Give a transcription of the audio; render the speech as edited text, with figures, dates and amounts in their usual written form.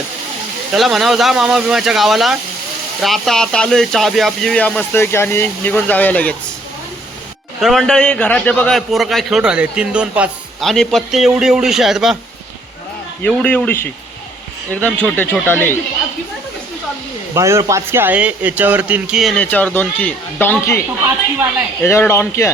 त्याला म्हणावं जा मामा भीमाच्या गावाला. तर आता आता आलोय, चहा बिया पिऊया मस्त की आणि निघून जाऊया लगेच. तर मंडळी, घरात ते बघा पोरं काय खेळून राहिले, 3 2 5 आणि पत्ते एवढी एवढीशी आहेत बा, एवढी एवढीशी, एकदम छोटे छोटाले. बाईवर 5 की आहे, याच्यावर 3 की आणि याच्यावर 2 की, डॉंकी, याच्यावर डॉनकी आहे.